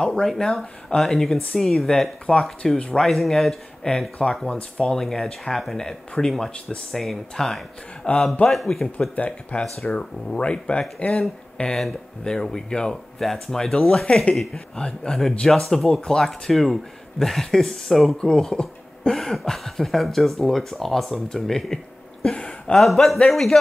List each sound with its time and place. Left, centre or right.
0.0 s speech: centre
0.3 s speech: centre
3.1 s speech: centre
4.5 s speech: centre
4.9 s speech: centre
9.1 s speech: left
12.2 s speech: centre
13.2 s speech: centre
14.3 s speech: centre
14.8 s speech: centre
18.1 s speech: centre
22.8 s speech: centre